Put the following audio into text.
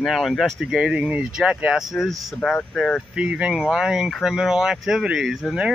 Now investigating these jackasses about their thieving, lying, criminal activities, and they're